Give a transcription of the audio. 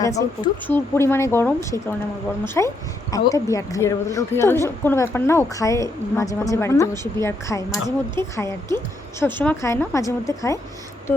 গেছে, প্রচুর পরিমাণে গরম, সেই কারণে আমার বরমশাই একটা বিয়ার খাবে। বিয়ার বোতলটা উঠে গেল। তো কোনো ব্যাপার না, ও খায় মাঝে মাঝে, বাড়িতে বসে বিয়ার খায়, মাঝে মধ্যে খায় আর কি, সবসময় খায় না, মাঝে মধ্যে খায়। তো।